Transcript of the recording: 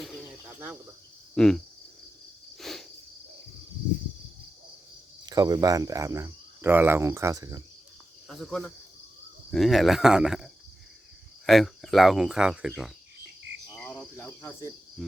อาบน้ำกันบ่ เข้าไปบ้านไปอาบน้ำ รอเราหุงข้าวเสร็จก่อน เอาสักคนนะ เฮ้ย ให้เรานะ ให้เราหุงข้าวเสร็จก่อน อ๋อ รอพี่เหลาข้าวเสร็จ